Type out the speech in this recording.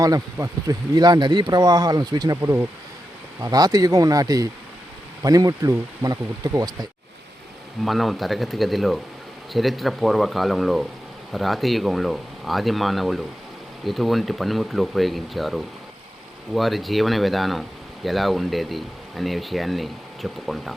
ఇలా నదీ ప్రవాహాలను చూసినప్పుడు రాతి యుగం నాటి పనిముట్లు మనకు గుర్తుకు వస్తాయి. మనం తరగతి గదిలో చరిత్ర పూర్వకాలంలో రాతి యుగంలో ఆది మానవులు ఎటువంటి పనిముట్లు ఉపయోగించారు, వారి జీవన విధానం ఎలా ఉండేది అనే విషయాన్ని చెప్పుకుంటాం.